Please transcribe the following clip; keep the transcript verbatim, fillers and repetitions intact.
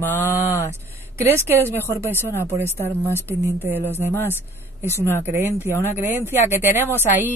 Más. ¿Crees que eres mejor persona por estar más pendiente de los demás? Es una creencia, una creencia que tenemos ahí.